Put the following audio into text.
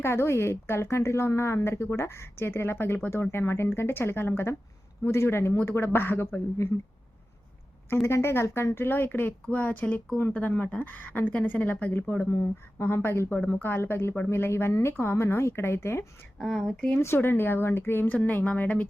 కాదు, ఏ గల్ఫ్ కంట్రీలో ఉన్న అందరికీ కూడా చేతులు ఇలా పగిలిపోతూ ఉంటాయి అనమాట. ఎందుకంటే చలికాలం కదా. మూతి చూడండి, మూతి కూడా బాగా పగిలిపోయింది. ఎందుకంటే గల్ఫ్ కంట్రీలో ఇక్కడ ఎక్కువ చలి ఎక్కువ ఉంటుంది అనమాట. అందుకనేసి ఇలా పగిలిపోవడము, మొహం పగిలిపోవడము, కాళ్ళు పగిలిపోవడము, ఇలా ఇవన్నీ కామన్ ఇక్కడైతే. క్రీమ్స్ చూడండి, అవిగోండి క్రీమ్స్ ఉన్నాయి మా మేడం.